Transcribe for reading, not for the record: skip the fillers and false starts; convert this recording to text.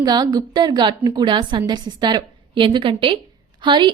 గుప్తర్ ఘాట్ను కూడా సందర్శిస్తారు. ఎందుకంటే హరి